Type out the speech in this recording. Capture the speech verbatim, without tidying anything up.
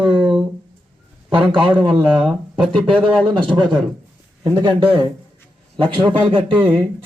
పరం కావడం వల్ల ప్రతి పేదవాళ్ళు నష్టపోతారు. ఎందుకంటే లక్ష రూపాయలు కట్టి.